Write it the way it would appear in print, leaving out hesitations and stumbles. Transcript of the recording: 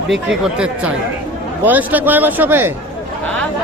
বিক্রি করতে চাই। বয়সটা কয় মাস হবে?